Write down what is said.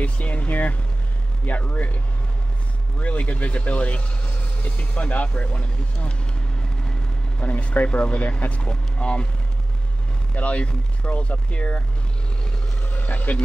AC in here. You got really, really good visibility. It'd be fun to operate one of these. Oh, running a scraper over there. That's cool. Got all your controls up here. Got good.